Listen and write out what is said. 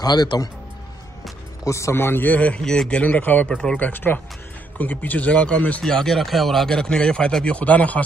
दिखा देता हूँ। कुछ सामान ये है, ये एक गैलन रखा हुआ है पेट्रोल का एक्स्ट्रा, क्योंकि पीछे जगह कम है इसलिए आगे रखा है। और आगे रखने का ये फ़ायदा भी है, खुदा ना।